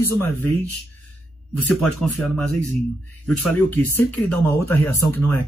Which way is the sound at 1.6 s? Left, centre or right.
Centre.